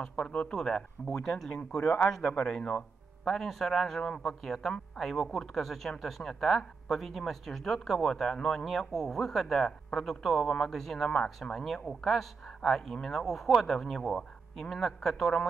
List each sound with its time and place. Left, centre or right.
0.0 s speech: centre